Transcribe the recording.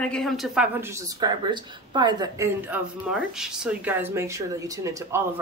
I get him to 500 subscribers by the end of March, so you guys make sure that you tune into all of